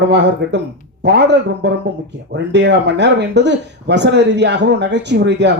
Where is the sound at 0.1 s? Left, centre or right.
Right.